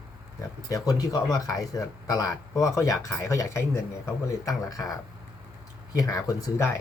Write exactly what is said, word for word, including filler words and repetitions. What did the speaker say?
นะแต่คนที่เขาเอามาขายตลาด เพราะว่าเขาอยากขายเขาอยากใช้เงินไงเขาก็เลยตั้งราคา ที่หาคนซื้อได้